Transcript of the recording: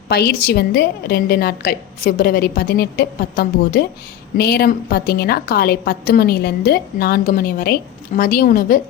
பயிற்சி வந்து 2 நாட்கள், பிப்ரவரி 18, 19. நேரம் பார்த்திங்கன்னா காலை 10 மணிலேருந்து 4 மணி வரை. மதிய உணவு.